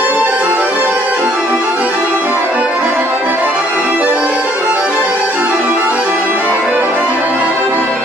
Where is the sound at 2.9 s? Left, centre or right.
Right.